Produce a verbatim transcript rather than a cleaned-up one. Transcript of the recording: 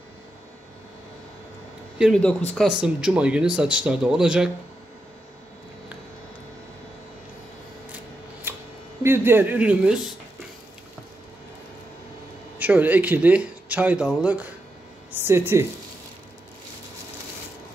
yirmi dokuz Kasım Cuma günü satışlarda olacak. Bir diğer ürünümüz şöyle ikili çaydanlık seti.